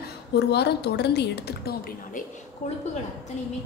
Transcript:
ஒரு வாரம் தொடர்ந்து எடுத்துக்கிட்டோம் அப்படின்னாலே கொழுப்புகள் அத்தனையுமே.